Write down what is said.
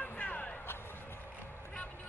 What happened to